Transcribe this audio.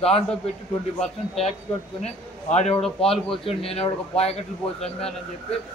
దాంట్లో పెట్టి 20% ట్యాక్స్ కట్టుకుని ఆడెవడో పాలు పోసాడు, నేనెవడో ప్యాకెట్లు పోసి అమ్మానని చెప్పి.